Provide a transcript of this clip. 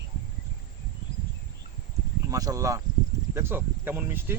মাশাল্লাহ, দেখছো কেমন মিষ্টি।